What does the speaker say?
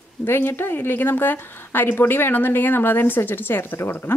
ഇത് കഴിഞ്ഞിട്ട് ഇതിലേക്ക് നമുക്ക് അരിപ്പൊടി വേണമെന്നുണ്ടെങ്കിൽ നമ്മളതനുസരിച്ചിട്ട് ചേർത്തിട്ട് കൊടുക്കണം.